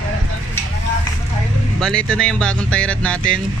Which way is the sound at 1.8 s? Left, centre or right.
Centre.